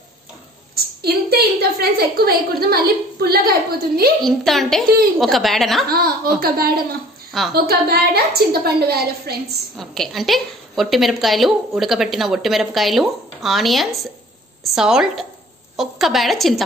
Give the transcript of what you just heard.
ఇంతే ఇంత ఫ్రెండ్స్, ఎక్కువ వేయకూడదు, మళ్ళీ పుల్లగా అయిపోతుంది. ఇంత అంటే ఒక బేడనా? ఒక బేడమా, ఒక బేడ చింతపండు వేయాలి ఫ్రెండ్స్. ఓకే, అంటే ఒట్టి మిరపకాయలు, ఉడకబెట్టిన ఒట్టి మిరపకాయలు, ఆనియన్స్, సాల్ట్, ఒక్క బేడ చింత.